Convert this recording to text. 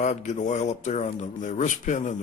Get oil up there on the wrist pin and